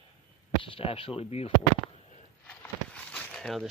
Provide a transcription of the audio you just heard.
It's just absolutely beautiful how this